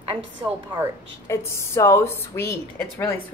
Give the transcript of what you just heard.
I'm so parched. It's so sweet. It's really sweet.